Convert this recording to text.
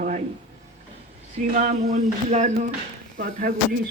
শ্রীমা মন ভুলানো কথাগুলি।